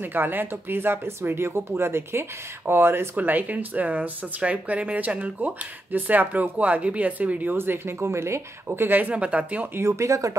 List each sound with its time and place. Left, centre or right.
0.0 s speech: right
3.2 s speech: right
7.5 s speech: right
9.8 s speech: right